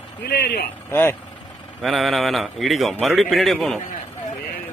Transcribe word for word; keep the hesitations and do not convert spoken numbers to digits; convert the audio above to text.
ஏய் வேணாம் வேணாம் வேணாம், இடிக்கும். மறுபடியும் பின்னாடியே போகணும்.